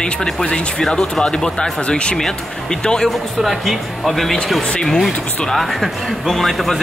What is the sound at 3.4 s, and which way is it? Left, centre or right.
Speech, centre.